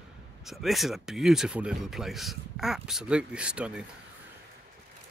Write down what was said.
So this is a beautiful little place. Absolutely stunning.